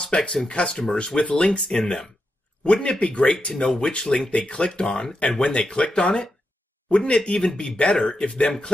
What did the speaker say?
Prospects and customers with links in them. Wouldn't it be great to know which link they clicked on and when they clicked on it? Wouldn't it even be better if them